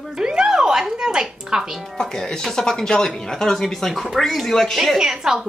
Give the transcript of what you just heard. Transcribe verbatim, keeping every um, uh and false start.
No, I think they're like coffee. Fuck it. It's just a fucking jelly bean. I thought it was gonna be something crazy like shit. They can't sell.